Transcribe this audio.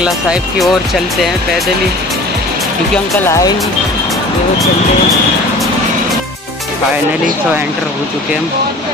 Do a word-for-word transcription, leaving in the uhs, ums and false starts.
बंगला साहिब की ओर चलते हैं पैदल ही, क्योंकि अंकल आए नहीं, वो चलते हैं। फाइनली तो एंटर हो चुके हैं हम।